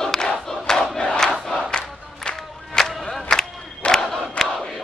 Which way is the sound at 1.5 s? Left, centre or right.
Centre.